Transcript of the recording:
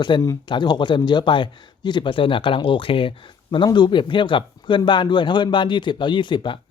36% เยอะไป 20%อ่ะกำลังโอเค มันต้องดูเปรียบเทียบกับเพื่อนบ้านด้วย ถ้าเพื่อนบ้าน 20 เรา 20 อ่ะ